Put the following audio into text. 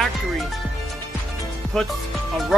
Factory puts a